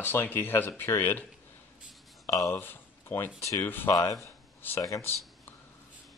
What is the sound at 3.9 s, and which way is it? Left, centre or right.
Speech, left.